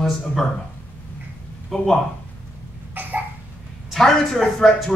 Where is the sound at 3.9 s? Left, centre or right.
Centre.